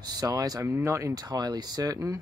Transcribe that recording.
Size, I'm not entirely certain.